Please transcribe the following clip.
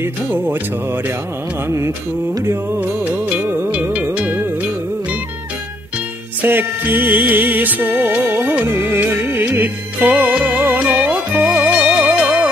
저량구려 새끼 손을 걸어놓고.